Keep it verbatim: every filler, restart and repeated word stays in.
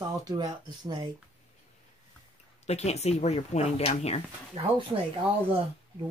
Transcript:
All throughout the snake. They can't see where you're pointing down here. The whole snake, all the, the